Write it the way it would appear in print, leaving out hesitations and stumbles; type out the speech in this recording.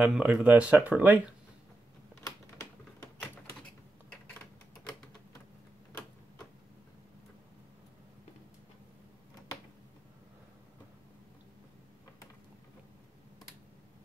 Over there separately.